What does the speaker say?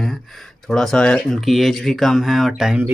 थोड़ा सा उनकी एज भी कम है और टाइम भी।